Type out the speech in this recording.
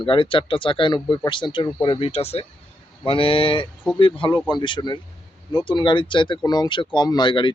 গাড়ির চারটা চাকায় 90%-এর উপরে বিট আছে, মানে খুবই ভালো কন্ডিশনের, নতুন গাড়ির চাইতে কোনো অংশে কম নয় গাড়ি।